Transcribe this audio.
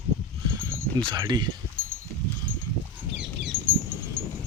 झाडी.